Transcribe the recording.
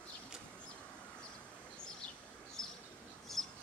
(no speech)